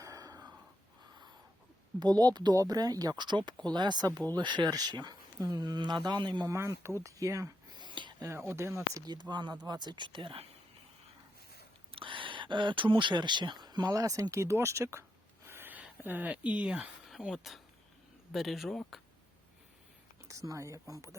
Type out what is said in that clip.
Було б добре, якщо б колеса були ширші. На даний момент тут є 11,2 на 24. Чому ширші? Малесенький дощик і от бережок. Не знаю, як вам буде.